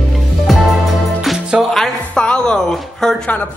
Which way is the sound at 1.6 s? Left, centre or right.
Centre.